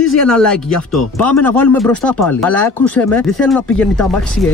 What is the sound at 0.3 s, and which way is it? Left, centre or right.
Speech, centre.